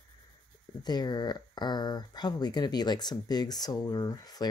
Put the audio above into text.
There are probably going to be like some big solar flare.